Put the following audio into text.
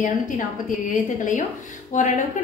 247 எழுத்துக்களையும் ஓரளவுக்கு.